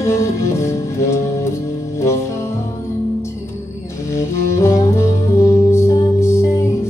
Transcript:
Fall into your arms, I'll be safe.